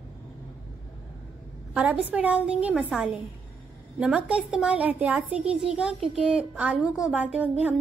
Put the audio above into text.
और अब इसमें डाल देंगे मसाले। नमक का इस्तेमाल एहतियात से कीजिएगा क्योंकि आलूओं को उबालते वक्त भी हम।